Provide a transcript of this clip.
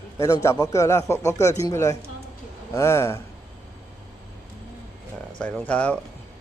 ไม่ต้องจับ walker แล้ว walker ทิ้งไปเลย ใส่รองเท้า